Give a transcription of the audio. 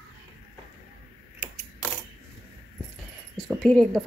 इसको फिर एक दफ़ा।